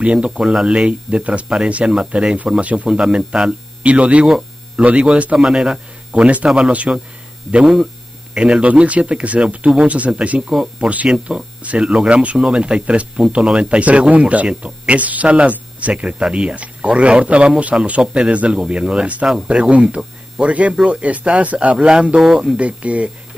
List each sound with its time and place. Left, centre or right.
0.0 s speech: centre
2.9 s speech: centre
4.4 s hum: right
5.0 s speech: right
5.4 s speech: centre; by 10.4 s right
10.5 s speech: centre
21.7 s speech: centre